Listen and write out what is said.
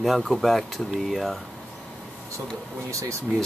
Now go back to the So when you say